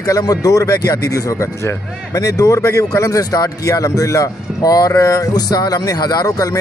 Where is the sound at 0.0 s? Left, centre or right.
Left.